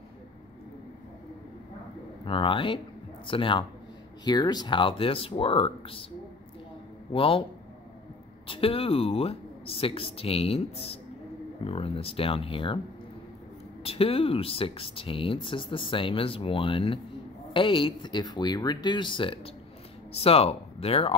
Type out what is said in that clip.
All right, so now here's how this works. Well, 2 sixteenths, let me run this down here. 2 sixteenths is the same as 1/8 if we reduce it. So there